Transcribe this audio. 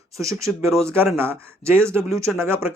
सुशिक्षित बेरोजगारांना JSWच्या नव्या.